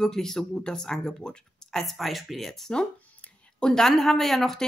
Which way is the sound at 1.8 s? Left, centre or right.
Centre.